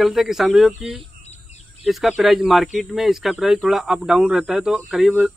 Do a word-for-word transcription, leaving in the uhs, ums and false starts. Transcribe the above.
चलते किसान भाइयों की इसका प्राइस मार्केट में इसका प्राइस थोड़ा अप डाउन रहता है, तो करीब।